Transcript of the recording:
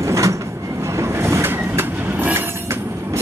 (no speech)